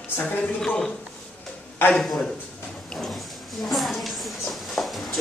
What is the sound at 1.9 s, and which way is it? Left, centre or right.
Speech, centre.